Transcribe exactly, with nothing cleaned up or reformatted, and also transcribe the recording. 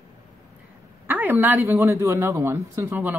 I am not even gonna do another one since I'm gonna